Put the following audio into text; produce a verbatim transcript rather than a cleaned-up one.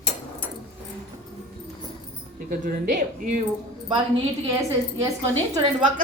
ఇక్కడ చూడండి, ఈ బాగా నీట్గా వేసే వేసుకొని చూడండి. ఒక్క.